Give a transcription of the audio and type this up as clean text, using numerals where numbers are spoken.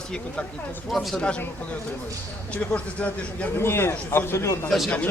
Є контактні телефони, скажемо, коли отримали. Чи ви хочете сказати, що я не можу Ні, сказати, що сьогодні абсолютно. Значить,